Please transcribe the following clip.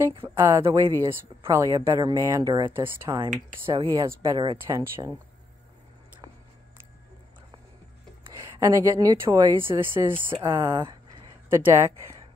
think the Wavy is probably a better mander at this time, so he has better attention. And they get new toys. This is the deck.